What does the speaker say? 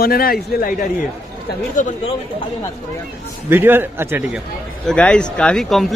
है ना, इसलिए लाइट आ रही है। वीडियो तो बंद करो, मैं तो आगे बात करो यार। वीडियो अच्छा ठीक है। तो गाइस काफी।